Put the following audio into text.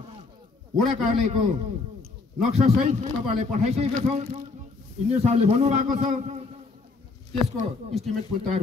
वडा कार्यालयको नक्सासहित तपाईँहरूलाई पठाइसकेका छौँ। इन्जिनियर साहबले भन्नुभएको छ, त्यसको इस्टिमेट पनि तयार।